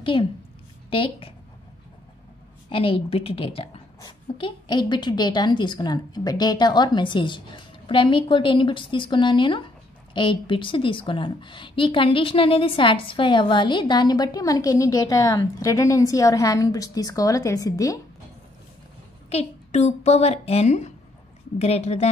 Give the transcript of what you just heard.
Okay, take an 8 bit data. Okay, 8 bit డేటాని తీసుకున్నాను, data are message. ఇప్పుడు M equal to ఎన్ని bits తీసుకున్నాను నేను? 8 బిట్స్ తీసుకున్నాను. ఈ కండిషన్ అనేది సాటిస్ఫై అవ్వాలి, దాన్ని బట్టి మనకి ఎన్ని data redundancy or Hamming bits తీసుకోవాలో తెలిసిద్ది. Okay, 2 power n greater than.